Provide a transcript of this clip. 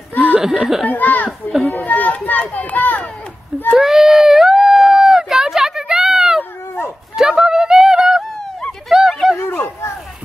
Three! Go, Tucker, go! Jump over the noodle! Get the noodle!